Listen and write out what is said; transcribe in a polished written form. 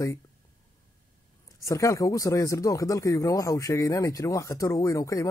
Sarkaalka ugu sarreeya sirdoonka dalka Ukraine waxa uu sheegay inaanay jirin wax khatar oo weyn oo ka iman.